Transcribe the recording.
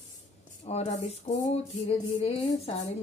और अब इसको धीरे धीरे सारे।